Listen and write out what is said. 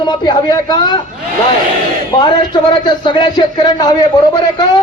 माफी हवी आहे का? नाही. महाराष्ट्रभराच्या सगळ्या शेतकऱ्यांना हवी आहे, बरोबर आहे का?